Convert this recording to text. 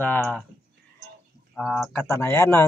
Sa katanayanan.